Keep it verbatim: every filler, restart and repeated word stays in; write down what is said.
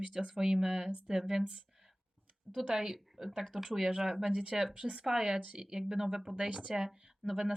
Oswoimy z tym, więc tutaj tak to czuję, że będziecie przyswajać jakby nowe podejście, nowe.